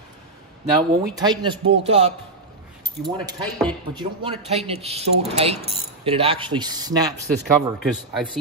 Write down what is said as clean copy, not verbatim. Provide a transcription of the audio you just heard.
Now, when we tighten this bolt up, you want to tighten it, but you don't want to tighten it so tight that it actually snaps this cover, because I've seen